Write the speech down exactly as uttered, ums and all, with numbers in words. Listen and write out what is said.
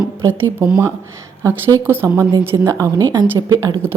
ప్రతి బొమ్మ అక్షయ్కు సంబంధించిందా అవని అని చెప్పి అడుగుతూ.